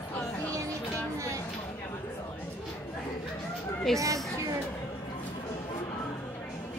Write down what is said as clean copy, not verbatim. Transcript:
See anything that grabs your